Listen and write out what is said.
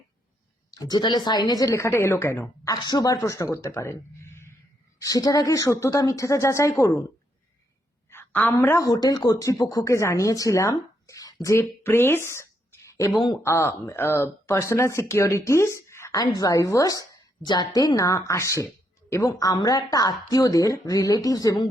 যে তাহলে সাইনেজের লেখাটা এলো কেন? 100 বার প্রশ্ন করতে পারেন। সেটার আগে সত্যতা মিথ্যাটা যাচাই করুন। আমরা হোটেল কর্তৃপক্ষকে জানিয়েছিলাম যে প্রেস এবং personal securities and drivers যাতে না আসে, এবং আমরা একটা আত্মীয়দের, রিলেটিভস এবং